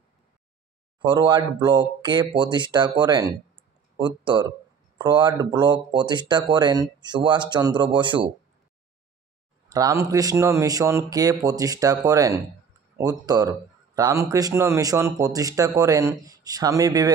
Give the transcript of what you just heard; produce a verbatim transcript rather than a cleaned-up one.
Forward block কে প্রতিষ্ঠা করেন? উত্তর, ফরওয়ার্ড ব্লক প্রতিষ্ঠা করেন সুভাষচন্দ্র বসু। রামকৃষ্ণ মিশন কে প্রতিষ্ঠা করেন? উত্তর, রামকৃষ্ণ মিশন প্রতিষ্ঠা করেন স্বামী বিবেকানন্দ।